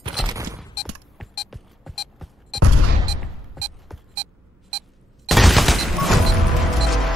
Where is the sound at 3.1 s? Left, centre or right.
Centre.